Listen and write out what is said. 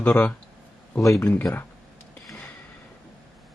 Федора Лейблінгера.